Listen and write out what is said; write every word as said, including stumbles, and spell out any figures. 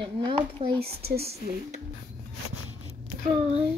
No place to sleep.